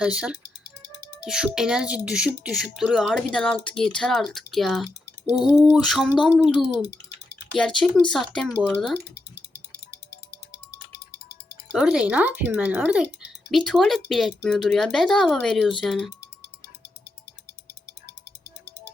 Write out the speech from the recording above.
Arkadaşlar. Şu enerji düşüp düşüp duruyor. Harbiden artık yeter artık ya. Oho, Şam'dan buldum. Gerçek mi sahte mi bu arada? Ördeği ne yapayım ben? Ördek bir tuvalet bile etmiyordur ya. Bedava veriyoruz yani.